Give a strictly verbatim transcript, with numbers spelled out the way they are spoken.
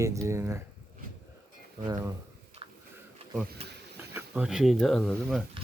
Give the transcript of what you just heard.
Yediğine. Bravo. O küçük parçayı da alalım ha.